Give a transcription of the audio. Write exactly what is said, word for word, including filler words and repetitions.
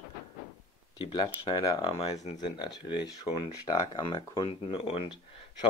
Die Blattschneiderameisen sind natürlich schon stark am Erkunden und schauen.